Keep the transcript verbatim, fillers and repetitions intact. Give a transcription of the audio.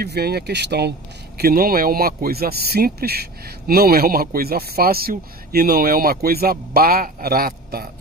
Vem a questão, que não é uma coisa simples, não é uma coisa fácil e não é uma coisa barata.